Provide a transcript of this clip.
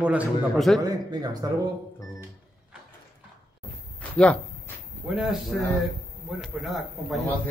La segunda parte, ¿vale? Venga, hasta luego. Ya. Buenas, pues nada, compañeros.